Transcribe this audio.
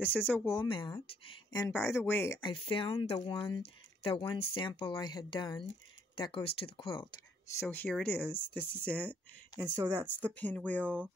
This is a wool mat. And by the way, I found the one sample I had done that goes to the quilt. So here it is. This is it. And so that's the pinwheel.